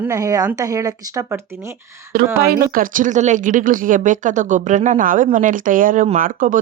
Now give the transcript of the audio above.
ಅಂತ ಹೇಳಕ್ಕೆ ಇಷ್ಟಪಡ್ತೀನಿ. ರೂಪಾಯಿನೂ ಖರ್ಚಿಲ್ದಲೇ ಗಿಡಗಳಿಗೆ ಬೇಕಾದ ಗೊಬ್ಬರನ ನಾವೇ ಮನೇಲಿ ತಯಾರು ಮಾಡ್ಕೋಬೋದು.